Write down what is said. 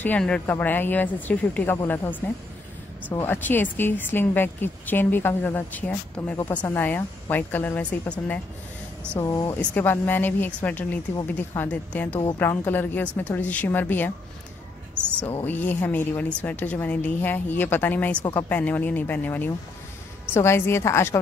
300 का पड़ा है, ये वैसे 350 का बोला था उसने। सो अच्छी है, इसकी स्लिंग बैग की चेन भी काफ़ी ज़्यादा अच्छी है, तो मेरे को पसंद आया। वाइट कलर वैसे ही पसंद है। सो इसके बाद मैंने भी एक स्वेटर ली थी, वो भी दिखा देते हैं। तो वो ब्राउन कलर की है, उसमें थोड़ी सी शिमर भी है। सो ये है मेरी वाली स्वेटर जो मैंने ली है। ये पता नहीं मैं इसको कब पहनने वाली हूँ, नहीं पहनने वाली हूँ। सो गाइज़ ये था आज का।